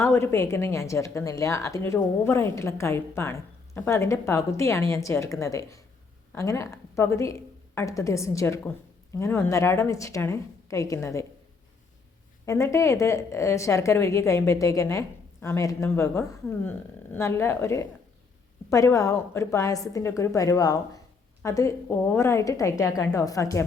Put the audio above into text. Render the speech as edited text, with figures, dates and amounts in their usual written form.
ആ ഒരു പേക്കിന് ഞാൻ ചേർക്കുന്നില്ല, അതിനൊരു ഓവറായിട്ടുള്ള കയ്പ്പാണ്. അപ്പോൾ അതിന്റെ പകുതിയാണ് ഞാൻ ചേർക്കുന്നത്. അങ്ങനെ പകുതി അടുത്ത ദിവസം ചേർക്കും. അങ്ങനെ ഒന്നരാടം വെച്ചിട്ടാണ് കഴിക്കുന്നത്. എന്നിട്ട് ഇത് ശർക്കര ഉരുകി കഴിയുമ്പോഴത്തേക്ക് തന്നെ ആ മരുന്നും വേകും, നല്ല ഒരു പരുവാവും, ഒരു പായസത്തിന്റെ ഒക്കെ ഒരു പരുവാവും. അത് ഓവറായിട്ട് ടൈറ്റാക്കാണ്ട് ഓഫാക്കിയാൽ.